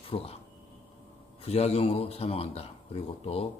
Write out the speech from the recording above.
부작용으로 사망한다. 그리고 또